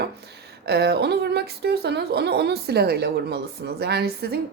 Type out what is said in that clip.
Onu vurmak istiyorsanız onu onun silahıyla vurmalısınız. Yani sizin